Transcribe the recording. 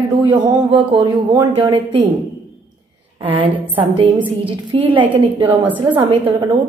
Do your homework or you won't learn a thing. And sometimes he did feel like an ignoramus. ചില സമയത്ത് അവർ കണ്ടു.